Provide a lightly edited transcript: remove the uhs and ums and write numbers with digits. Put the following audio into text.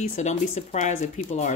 So don't be surprised if people are